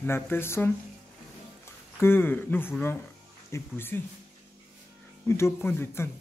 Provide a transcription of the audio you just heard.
La personne que nous voulons épouser, nous devons prendre le temps.